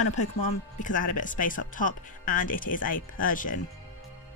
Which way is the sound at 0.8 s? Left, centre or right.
Centre.